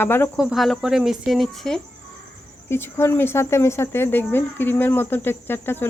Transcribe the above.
আবারও খুব ভালো করে মিশিয়ে নিচ্ছি। কিছুক্ষণ মেশাতে মেশাতে দেখবেন ক্রিমের মতো টেক্সচারটা চলে।